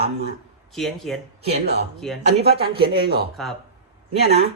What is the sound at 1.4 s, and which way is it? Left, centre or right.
A man's voice, right.